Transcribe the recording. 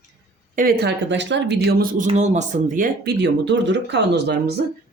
Evet arkadaşlar, videomuz uzun olmasın diye videomu durdurup kavanozlarımızı